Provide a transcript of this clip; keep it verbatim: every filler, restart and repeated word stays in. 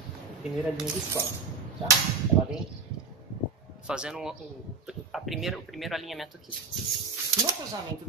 Primeira linha de squat, tá? Ela vem fazendo o, o, a primeira, o primeiro alinhamento aqui. No cruzamento.